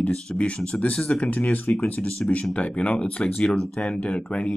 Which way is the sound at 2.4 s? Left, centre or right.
Left.